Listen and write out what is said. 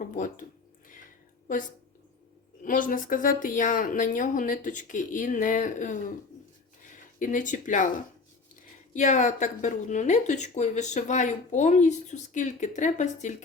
Роботу. Ось, можна сказати, я на нього ниточки і не чіпляла. Я так беру одну ниточку і вишиваю повністю, скільки треба, стільки.